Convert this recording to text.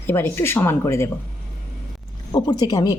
এবার একটু সমান করে দেব। ওপর থেকে আমি।